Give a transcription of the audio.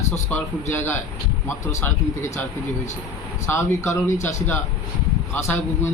100 square foot জায়গায় মাত্র 3.5 থেকে 4 কেজি হয়েছে। স্বাভাবিক কারণেই চাষিরা আশায় বুক।